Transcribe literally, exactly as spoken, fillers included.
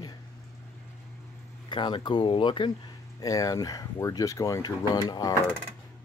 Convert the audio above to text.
Kind of cool looking, and we're just going to run our